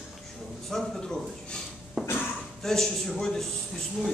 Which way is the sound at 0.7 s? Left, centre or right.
Centre.